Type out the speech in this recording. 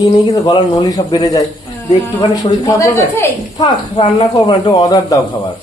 নিয়ে কিন্তু গলার নলি সব বেড়ে যায়, দিয়ে একটুখানি শরীর খারাপ করবে, থাক রান্না করবো না, একটু অর্ডার দাও খাবার।